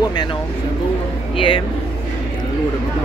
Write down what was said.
Home, you know. Yeah.